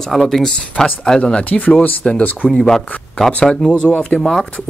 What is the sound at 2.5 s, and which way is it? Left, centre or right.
Speech, centre.